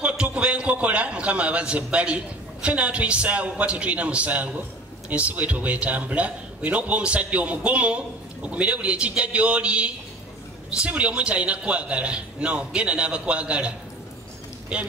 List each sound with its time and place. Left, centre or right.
0.0 s a man's voice: centre